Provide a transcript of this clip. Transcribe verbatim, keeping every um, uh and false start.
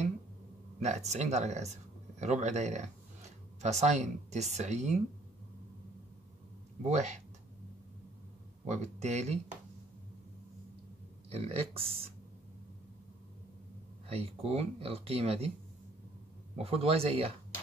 لا تسعين درجة، آسف، ربع دايرة يعني. ف sine تسعين بواحد، وبالتالي ال x هيكون القيمة دي، المفروض y زيها.